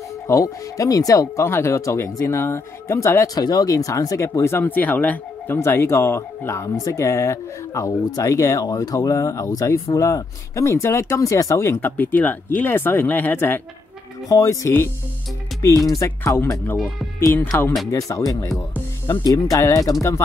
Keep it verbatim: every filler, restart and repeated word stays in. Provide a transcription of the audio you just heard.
好，咁然之後講下佢個造型先啦。咁就係咧，除咗嗰件橙色嘅背心之後咧，咁就係呢個藍色嘅牛仔嘅外套啦、牛仔褲啦。咁然之後咧，今次嘅手型特別啲啦。咦，呢個手型咧係一隻開始變色透明咯喎，變透明嘅手型嚟喎。咁點解咧？咁跟翻。